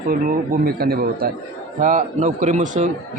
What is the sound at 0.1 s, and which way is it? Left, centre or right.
A man's voice, right.